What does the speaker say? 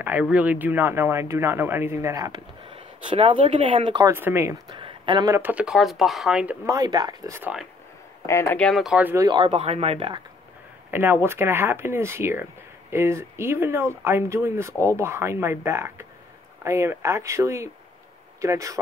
I really do not know, and I do not know anything that happened. So now they're going to hand the cards to me, and I'm going to put the cards behind my back this time. And again, the cards really are behind my back. And now what's going to happen is here, is even though I'm doing this all behind my back, I am actually going to try.